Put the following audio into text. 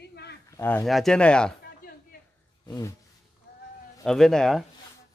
À, nhà trên này à? Ừ. Ở bên này á?